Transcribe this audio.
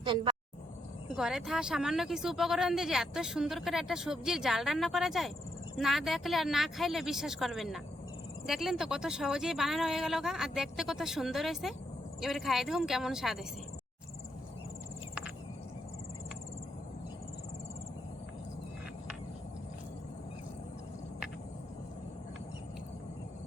ঘরে থাকা সামান্য কিছু উপকরণ দিয়ে যে এত সুন্দর করে একটা সবজির জাল রান্না করা যায়, না দেখলে আর না খাইলে বিশ্বাস করবেন না। দেখলেন তো কত সহজেই বানানো হয়ে গেল গা, আর দেখতে কত সুন্দর হয়েছে। এবারে খাই দেখুন কেমন স্বাদ হয়েছে।